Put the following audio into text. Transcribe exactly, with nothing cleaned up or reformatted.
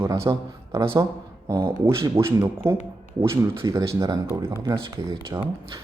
거라서 따라서 어, 오십, 오십 놓고 오십 루트 이가 되신다라는 걸 우리가 확인할 수 있게 되겠죠.